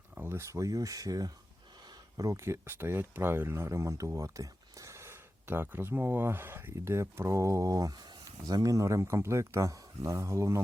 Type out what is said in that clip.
Але свою ще роки стоять, правильно ремонтувати. Так, розмова йде про заміну ремкомплекта на головному.